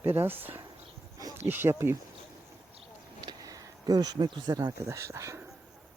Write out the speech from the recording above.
Biraz iş yapayım. Görüşmek üzere arkadaşlar.